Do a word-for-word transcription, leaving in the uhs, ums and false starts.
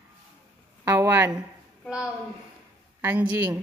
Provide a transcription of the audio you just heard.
Awan. Cloud. Anjing.